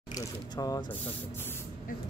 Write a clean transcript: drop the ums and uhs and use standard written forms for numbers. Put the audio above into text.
그렇지. 천천히, 천천히.